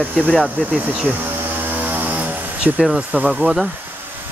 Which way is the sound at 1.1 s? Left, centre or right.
Right.